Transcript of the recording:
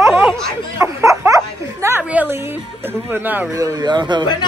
Not really. But not really.